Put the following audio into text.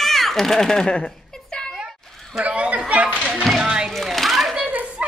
Put all the questions I did. Ours is the